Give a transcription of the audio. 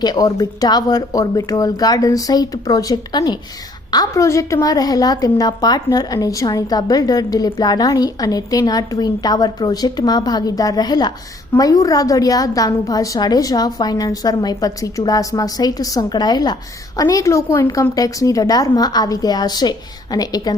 કે orbit tower, orbit royal garden સહિત project અને આ પ્રોજેક્ટમાં રહેલા તેમના પાર્ટનર અને જાણીતા બિલ્ડર દિલીપ લાડાણી અને તેના ટ્વિન ટાવર પ્રોજેક્ટમાં ભાગીદાર રહેલા મયુર રાદડિયા, દાનુભા જાડેજા, ફાઇનાન્સર મહિપતસિંહ ચુડાસમા સહિત સંકળાયેલા અનેક લોકો ઇન્કમટેક્સની રડારમાં આવી ગયા છે અને એકંદર.